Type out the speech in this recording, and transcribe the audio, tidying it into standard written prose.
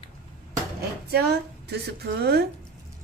액젓 2스푼.